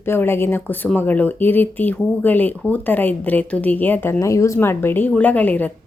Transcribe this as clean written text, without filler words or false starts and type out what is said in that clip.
ಒಳಗಿನ ಕುಸುಮಗಳು ಈ ರೀತಿ ಹೂ ಥರ ಇದ್ದರೆ ತುದಿಗೆ ಅದನ್ನು ಯೂಸ್ ಮಾಡಬೇಡಿ, ಹುಳಗಳಿರುತ್ತೆ.